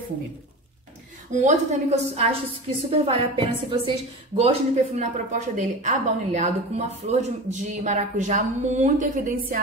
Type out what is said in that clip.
Perfume. Um outro também que eu acho que super vale a pena, se vocês gostam de perfume na proposta dele, abaunilhado, com uma flor de maracujá muito evidenciada.